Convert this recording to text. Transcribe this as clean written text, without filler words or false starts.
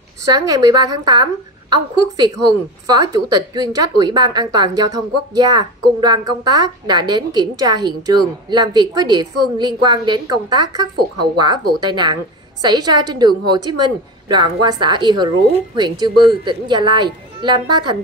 Sáng ngày 13 tháng 8, ông Khuất Việt Hùng, Phó Chủ tịch chuyên trách Ủy ban An toàn Giao thông Quốc gia cùng đoàn công tác đã đến kiểm tra hiện trường, làm việc với địa phương liên quan đến công tác khắc phục hậu quả vụ tai nạn xảy ra trên đường Hồ Chí Minh, đoạn qua xã Y Hờ Rú, huyện Chư Pưh, tỉnh Gia Lai, làm 3 thành.